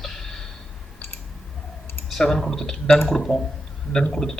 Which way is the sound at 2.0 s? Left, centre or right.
Centre.